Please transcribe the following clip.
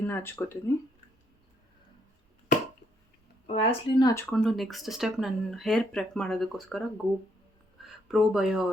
ಹಚ್ಕೋತೀನಿ. ವ್ಯಾಸ್ಲಿನ ಹಚ್ಕೊಂಡು next step ನನ್ನ hair prep ಮಾಡೋದಕ್ಕೋಸ್ಕರ ಗೋ ಪ್ರೋ ಬಯೋ.